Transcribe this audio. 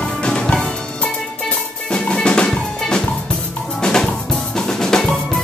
(no speech)